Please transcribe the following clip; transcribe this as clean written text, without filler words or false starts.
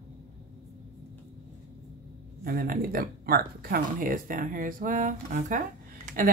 And then I need to mark the cone heads down here as well. Okay. And then